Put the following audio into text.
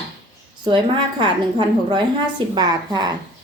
สวยมากค่ะ 1,650 บาทค่ะ